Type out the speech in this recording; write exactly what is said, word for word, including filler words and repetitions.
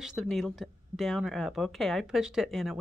Push the needle down or up. Okay, I pushed it and it